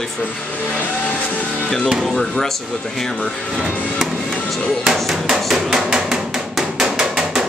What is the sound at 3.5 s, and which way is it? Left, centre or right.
Speech, centre.